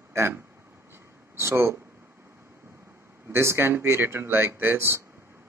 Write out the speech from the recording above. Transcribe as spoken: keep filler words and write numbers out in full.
M. So this can be written like this.